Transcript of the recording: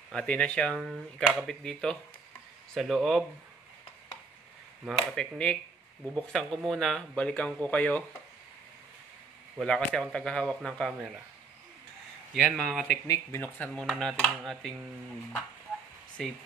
Atin na siyang ikakabit dito sa loob. Mga kateknik, bubuksan ko muna, balikan ko kayo. Wala kasi akong tagahawak ng camera. Yan mga kateknik, binuksan muna natin yung ating safety.